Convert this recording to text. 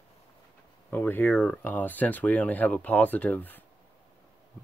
Over here, since we only have a positive